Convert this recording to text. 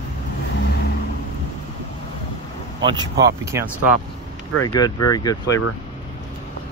Once you pop, you can't stop. Very good, very good flavor.